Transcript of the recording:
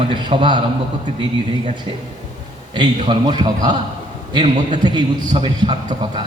আমাদের সভা আরম্ভ করতে দেরি হয়ে গেছে। এই ধর্মসভা, এর মধ্যে থেকে এই উৎসবের সার্থকতা।